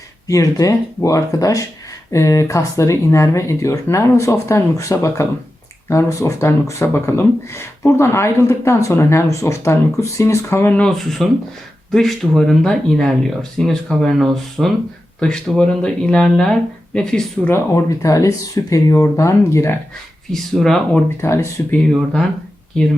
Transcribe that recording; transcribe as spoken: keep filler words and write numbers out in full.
Bir de bu arkadaş e, kasları inerve ediyor. Nervus ophthalmicus'a bakalım. Nervus ophthalmicus'a bakalım. Buradan ayrıldıktan sonra nervus ophthalmicus sinus cavernosus'un dış duvarında ilerliyor. Sinus cavernosus'un dış duvarında ilerler ve fissura orbitalis superior'dan girer. Fissura orbitalis superior'dan girmek.